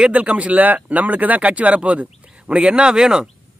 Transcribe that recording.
தேர்தல் கமிஷன்ல நம்மளுக்கு தான் கட்சி வரப்போகுது. உனக்கு என்ன வேணும்?